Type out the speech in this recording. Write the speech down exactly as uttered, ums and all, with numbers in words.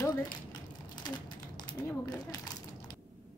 Build it. And yeah, we'll be right back.